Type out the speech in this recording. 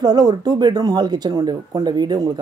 ஃப்ளோரில் ஒரு 2 bedroom hall kitchen கொண்ட வீடு உங்களுக்கு.